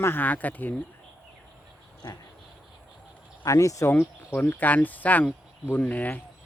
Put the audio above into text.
มหากฐิน อานิสงส์ผลการสร้างบุญเนี่ย